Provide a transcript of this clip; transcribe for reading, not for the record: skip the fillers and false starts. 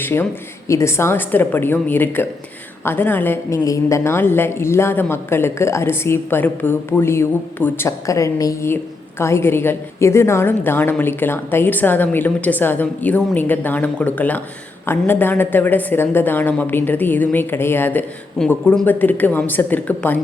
விஷயம். இது சாஸ்திரப்படியும் இருக்குது. அதனால் நீங்கள் இந்த நாளில் இல்லாத மக்களுக்கு அரிசி, பருப்பு, புளி, உப்பு, சர்க்கரை, நெய், காய்கறிகள் எதுனாலும் தானம் அளிக்கலாம். தயிர் சாதம், எலுமிச்சை சாதம் இதுவும் நீங்கள் தானம் கொடுக்கலாம். அன்னதானத்தை விட சிறந்த தானம் அப்படின்றது எதுவுமே கிடையாது. உங்கள் குடும்பத்திற்கு, வம்சத்திற்கு பஞ்சம்.